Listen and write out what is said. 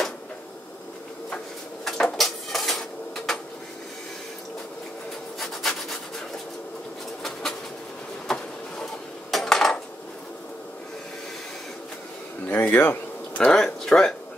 And there you go. All right, let's try it.